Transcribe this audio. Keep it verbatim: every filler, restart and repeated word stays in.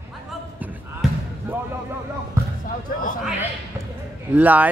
Lại.